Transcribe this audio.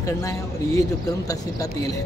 करना है। और ये जो गर्म तासीर का तेल है।